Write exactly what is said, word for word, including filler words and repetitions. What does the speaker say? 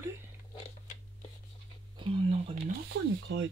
れ？このなんか中に書い